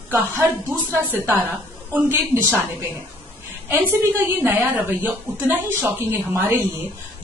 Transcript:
का हर दूसरा सितारा उनके निशाने पे है। एनसीबी का ये नया रवैया उतना ही शॉकिंग है हमारे लिए।